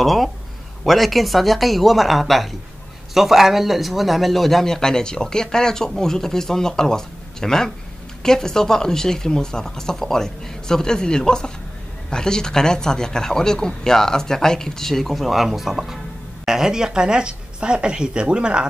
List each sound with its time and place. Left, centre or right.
0.0 s speech: centre